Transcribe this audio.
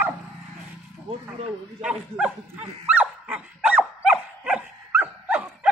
बहुत बुरा हुआ बेचारे।